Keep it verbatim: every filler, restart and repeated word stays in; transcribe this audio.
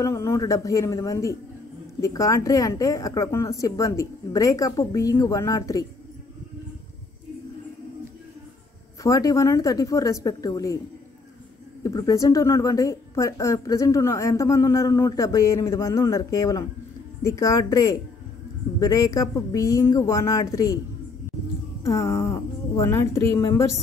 నూట డెబ్బై ఎనిమిది మంది. The cadre అంటే అక్కడ ఉన్న సిబ్బంది. Breakup being one nought three, forty one and thirty four respectively. ఇప్పుడు ప్రజెంట్ ఉన్నటువంటి ప్రజెంట్ ఉన్న ఎంతమంది ఉన్నారు? నూట డెబ్బై ఎనిమిది మంది ఉన్నారు కేవలం. The cadre breakup being one nought three, one nought three members.